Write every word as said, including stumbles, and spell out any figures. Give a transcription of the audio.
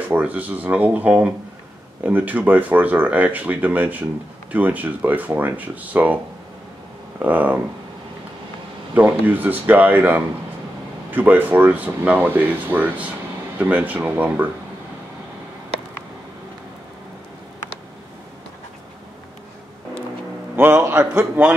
Fours. This is an old home, and the two by fours are actually dimensioned two inches by four inches. So um, don't use this guide on two by fours nowadays where it's dimensional lumber. Well, I put one